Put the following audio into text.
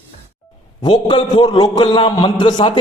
Vocal for લોકલના મંત્ર સાથે.